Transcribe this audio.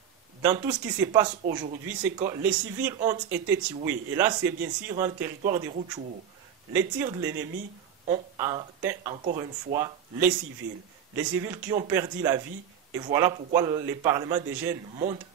Dans tout ce qui se passe aujourd'hui, c'est que les civils ont été tués. Et là, c'est bien sûr dans le territoire de Rutshuru. Les tirs de l'ennemi ont atteint encore une fois les civils. Les civils qui ont perdu la vie. Et voilà pourquoi le Parlement des jeunes monte.